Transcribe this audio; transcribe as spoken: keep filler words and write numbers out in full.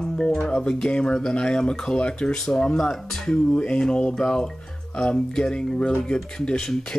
I'm more of a gamer than I am a collector, so I'm not too anal about um, getting really good condition cases.